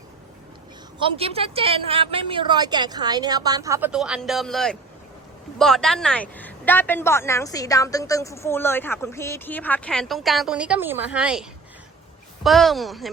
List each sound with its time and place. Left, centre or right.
1.0 s a woman's voice: centre